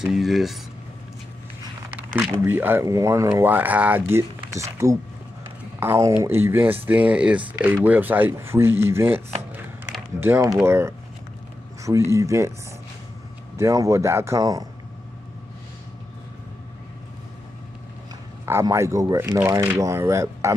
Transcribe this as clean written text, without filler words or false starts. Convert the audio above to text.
See this? People be wondering how I get the scoop on events. Then it's a website, free events, Denver, free events, Denver.com. I might go rap. No, I ain't going to rap. I